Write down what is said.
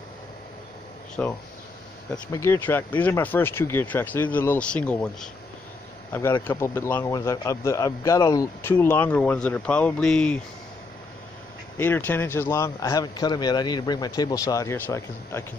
So that's my GearTrac. These are my first two GearTracs. These are the little single ones. I've got a couple bit longer ones. I've got two longer ones that are probably 8 or 10 inches long. I haven't cut them yet. I need to bring my table saw out here so I can